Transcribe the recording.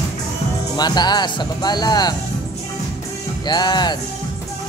Tumataas, sa baba lang. Yan.